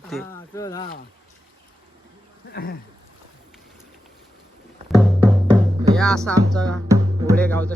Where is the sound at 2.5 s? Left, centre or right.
Left.